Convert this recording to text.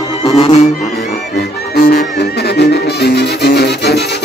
(no speech)